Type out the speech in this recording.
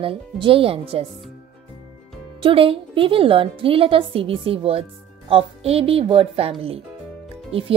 Jay and Jess. Today we will learn 3-letter CVC words of AB word family. If you